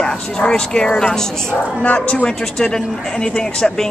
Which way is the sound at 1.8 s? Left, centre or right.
Left.